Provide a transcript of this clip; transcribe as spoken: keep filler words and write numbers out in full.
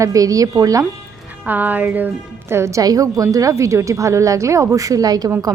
বেরিয়ে পড়লাম। আর যাই হোক বন্ধুরা, ভিডিওটি ভালো লাগলে অবশ্যই লাইক এবং।